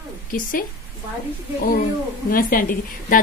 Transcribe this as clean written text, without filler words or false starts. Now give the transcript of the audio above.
किससे? बारिश देख रहे हो? नमस्ते आंटी जी।